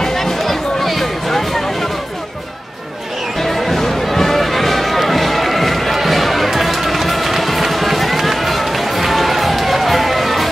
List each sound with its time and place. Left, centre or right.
0.0 s music: centre
3.3 s music: centre